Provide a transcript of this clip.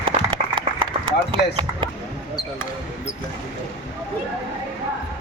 Third place.